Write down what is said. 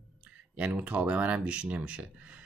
یعنی اون تابع منم بیشینه می‌شه.